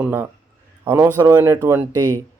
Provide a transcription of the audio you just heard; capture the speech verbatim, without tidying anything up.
అనవసరమైనటువంటి.